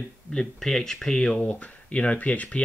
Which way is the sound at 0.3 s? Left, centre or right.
Centre.